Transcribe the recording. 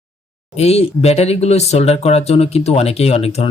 এই ব্যাটারিগুলো সোল্ডার করার জন্য কিন্তু অনেকেই অনেক ধরনের